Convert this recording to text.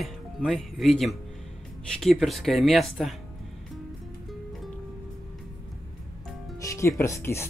Мы видим шкиперское место, шкиперский